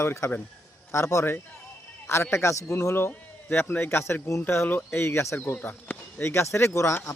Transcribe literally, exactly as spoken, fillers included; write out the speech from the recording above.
করে খাবেন। তারপরে আরেকটা গাছ গুণ হলো যে আপনার এই গাছের গুণটা হলো এই গাছের গোড়া, এই গাছেরই গোড়া।